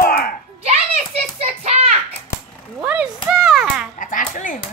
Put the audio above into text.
Genesis attack! What is that? That's actually